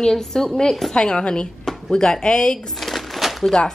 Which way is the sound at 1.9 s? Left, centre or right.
Left.